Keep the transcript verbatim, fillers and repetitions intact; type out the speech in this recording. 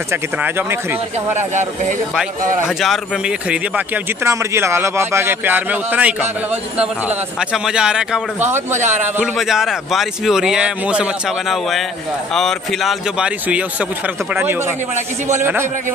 खर्चा कितना है जो आपने खरीदी? हमारा हजार रुपए है। भाई हजार रुपए में ये खरीदी, बाकी आप जितना मर्जी लगा लो बाबा के प्यार में उतना ही कम है। जितना मर्जी लगा सकते। अच्छा, मजा आ रहा है कावड़ में? बहुत मजा आ रहा है, फुल मजा आ रहा है। बारिश भी हो रही है, मौसम अच्छा बना हुआ है, और फिलहाल जो बारिश हुई है उससे कुछ फर्क तो पड़ा नहीं होगा। नहीं पड़ा किसी बोले में कोई फर्क।